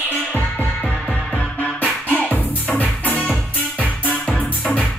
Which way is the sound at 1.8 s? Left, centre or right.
Left.